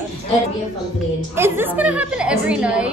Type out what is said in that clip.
And we have fun for the entire Is this gonna happen every night?